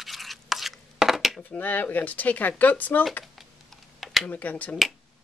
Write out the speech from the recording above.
And from there we're going to take our goat's milk and we're going to